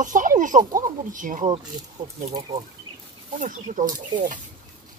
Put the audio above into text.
啥都没说，光顾的钱和那个说，我们出去找个壳。